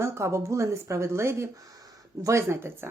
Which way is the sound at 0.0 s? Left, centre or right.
Right.